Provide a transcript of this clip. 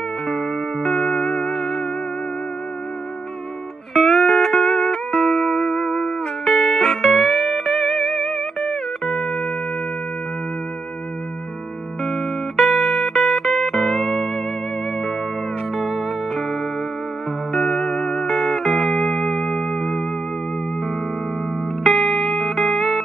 (no speech)